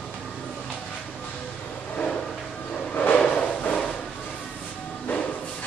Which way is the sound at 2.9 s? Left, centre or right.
Left.